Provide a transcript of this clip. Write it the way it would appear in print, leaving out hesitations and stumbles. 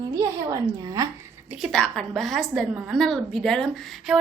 Ini dia hewannya. Nanti kita akan bahas dan mengenal lebih dalam hewan.